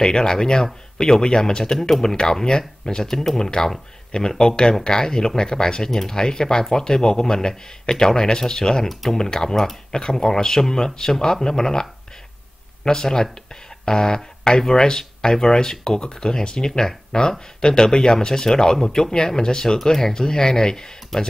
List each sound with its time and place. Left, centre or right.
0.0 s speech: left
1.6 s speech: centre
4.1 s speech: left
5.9 s speech: centre
6.1 s speech: left
13.8 s a sound: left
14.7 s speech: centre
21.1 s speech: centre